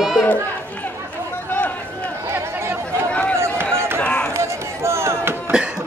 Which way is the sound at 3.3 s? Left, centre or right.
Right.